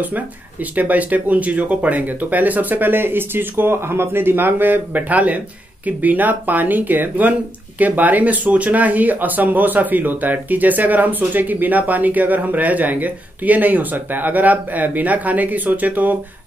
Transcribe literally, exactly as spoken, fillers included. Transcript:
उसमें step by step उन चीजों को पढ़ेंगे। तो पहले सबसे पहले इस चीज को हम अपने दिमाग में बैठा लें कि बिना पानी के जीवन के बारे में सोचना ही असंभव सा फील होता है। कि जैसे अगर हम सोचे कि बिना पानी के अगर हम रह जाएंगे तो ये नहीं हो सकता है। अगर आप बिना खाने की सोचे तो।